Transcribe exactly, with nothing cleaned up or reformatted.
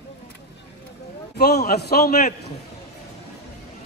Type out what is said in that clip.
À cent mètres.